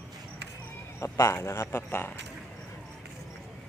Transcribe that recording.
พระป่านะครับพระป่า